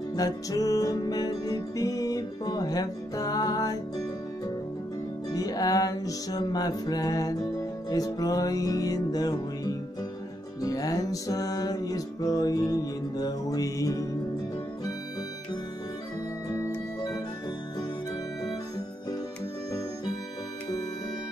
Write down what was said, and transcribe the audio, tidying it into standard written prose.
Not too many people have died. The answer, my friend, is blowing in the wind. The answer is blowing in the wind.